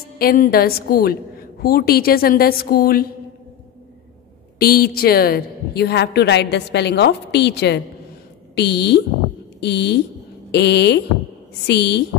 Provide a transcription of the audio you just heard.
In the school. Who teaches in the school? Teacher. You have to write the spelling of teacher. T E A C.